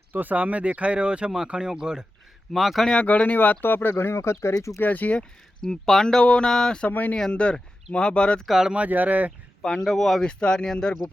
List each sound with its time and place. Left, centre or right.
0.1 s speech: right; by 2.0 s centre
2.5 s speech: centre
2.8 s speech: centre
3.1 s speech: left
4.8 s speech: left
5.6 s speech: centre
8.4 s speech: centre
8.7 s speech: right
9.8 s speech: centre
10.2 s speech: centre